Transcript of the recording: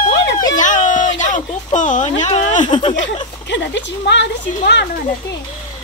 Nhau nhau cú phở nhau. Cái đó chỉ mò nữa là thế.